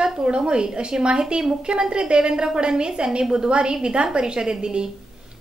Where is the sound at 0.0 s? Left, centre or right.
Right.